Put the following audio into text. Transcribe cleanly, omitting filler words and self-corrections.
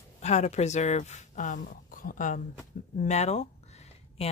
How to preserve metal.